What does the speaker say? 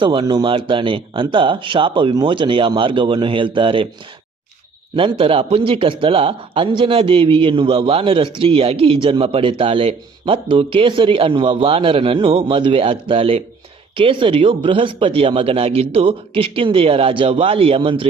ಮಾಡ್ತಾನೆ ಅಂತ ಶಾಪ ವಿಮೋಚನೆಯ ಮಾರ್ಗವನ್ನು ಹೇಳ್ತಾರೆ. ನಂತರ ಪುಂಜಿಕಸ್ಥಳ ಅಂಜನಾದೇವಿ ಎನ್ನುವ ವಾನರ ಸ್ತ್ರೀಯಾಗಿ ಜನ್ಮ ಪಡೆತಾಳೆ ಮತ್ತು ಕೇಸರಿ ಅನ್ನುವ ವಾನರನನ್ನು ಮದುವೆ ಆಗ್ತಾಳೆ. ಕೇಸರಿಯು ಬೃಹಸ್ಪತಿಯ ಮಗನಾಗಿದ್ದು ಕಿಷ್ಕಿಂದೆಯ ರಾಜ ವಾಲಿಯ ಮಂತ್ರಿ.